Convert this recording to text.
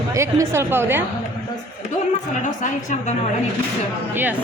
एक मिसळ पाव द्या. दोन मसाला डोसा, एक साबुदाणा वडा आणि एक मिसळ. येस.